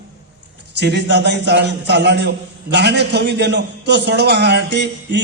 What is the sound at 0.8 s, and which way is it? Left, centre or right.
A man's voice, right.